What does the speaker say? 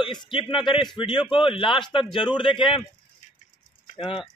Skip ना करें, इस वीडियो को लास्ट तक जरूर देखें।